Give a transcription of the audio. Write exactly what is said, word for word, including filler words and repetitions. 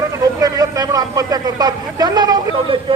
नोकऱ्या मिळत नाही म्हणून आत्महत्या करतात, त्यांना नोकरी.